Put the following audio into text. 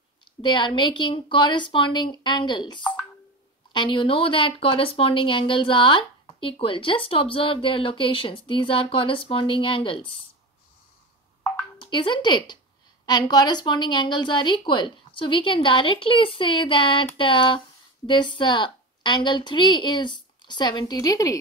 They are making corresponding angles. And you know that corresponding angles are equal. Just observe their locations. These are corresponding angles, isn't it? And corresponding angles are equal. So we can directly say that this angle 3 is 70 degrees.